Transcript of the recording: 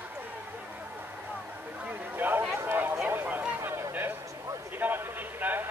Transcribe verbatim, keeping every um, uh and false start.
Και όλες τις μετοχές. Είχαμε την τύχη να έχουμε.